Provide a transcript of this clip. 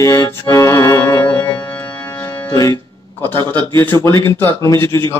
তো এই কথা কথা দিয়েছো বলে কিন্তু আর কোনো মিউজিক টিউজিক।